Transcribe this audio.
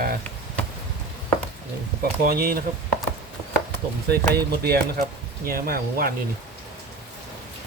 ปลาคอนี้นะครับ ต้มใส่ไข่มดแดงนะครับแย่มากเมื่อวานอยู่นี่